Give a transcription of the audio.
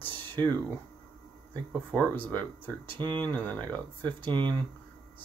2. I think before it was about 13, and then I got 15.